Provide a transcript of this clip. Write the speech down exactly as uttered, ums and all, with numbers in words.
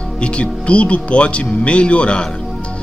E que tudo pode melhorar.